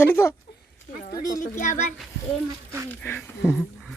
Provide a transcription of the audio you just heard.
তো। হাতুড়ি লিখে আবার এম হাতে হয়েছে।